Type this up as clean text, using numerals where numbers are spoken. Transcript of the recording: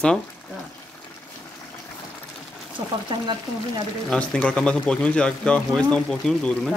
Só? Tá. Só falta terminar de cozinhar direitinho. Acho que tem que colocar mais um pouquinho de água, porque o arroz tá um pouquinho duro, né?